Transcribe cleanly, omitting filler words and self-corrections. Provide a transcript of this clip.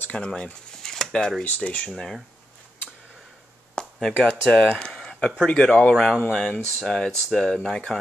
That's kind of my battery station there. I've got a pretty good all-around lens. It's the Nikon.